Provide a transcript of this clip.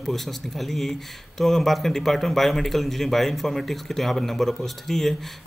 Positions निकाली गई। तो अगर हम बात करें department biomedical engineering bio informatics की, तो यहाँ पर number of post 3 है।